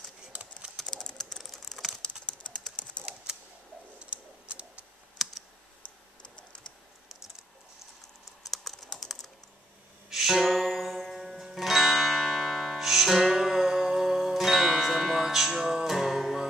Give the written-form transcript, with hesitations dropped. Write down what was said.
Show them what you're worth.